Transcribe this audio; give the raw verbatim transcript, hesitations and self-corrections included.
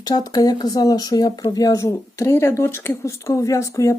Дівчатка, я казала, що я пров'яжу три рядочки хусткову в'язку, я